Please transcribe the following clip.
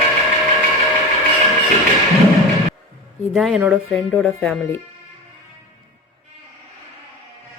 இதுதான் என்னோடய ஃப்ரெண்டோட ஃபேமிலி.